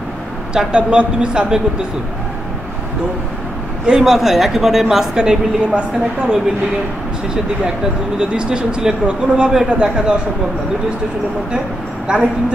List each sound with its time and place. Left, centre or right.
0.7 s a man's voice: right
3.8 s speech: centre
8.2 s speech: centre
12.1 s a man's voice: centre